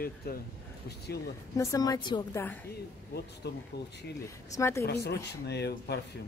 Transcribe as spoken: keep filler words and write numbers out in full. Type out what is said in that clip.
Это пустила на самотек, да. И вот что мы получили. Смотри, просроченные парфюм.